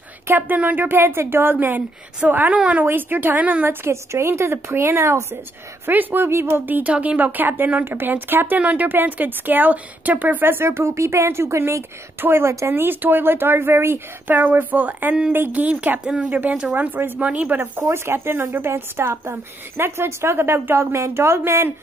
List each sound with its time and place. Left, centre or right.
0.4 s a woman's voice: right
3.8 s speech: right
5.9 s a woman's voice: right
17.7 s speech: right